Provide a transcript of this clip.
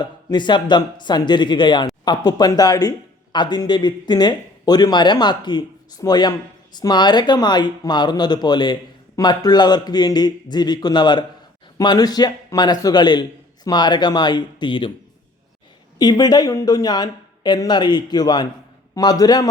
നിശബ്ദം സഞ്ചരിക്കുകയാണ്. അപ്പൂപ്പൻതാടി അതിന്റെ വിത്തിനെ ഒരു മരമാക്കി സ്വയം സ്മാരകമായി മാറുന്നതുപോലെ മറ്റുള്ളവർക്ക് വേണ്ടി ജീവിക്കുന്നവർ മനുഷ്യ മനസ്സുകളിൽ സ്മാരകമായി തീരും. ഇവിടെയുണ്ടു ഞാൻ എന്നറിയിക്കുവാൻ മധുരമാ.